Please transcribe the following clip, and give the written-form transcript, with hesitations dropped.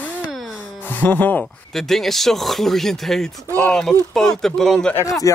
Dit ding is zo gloeiend heet. Oh, mijn poten branden echt. Ja.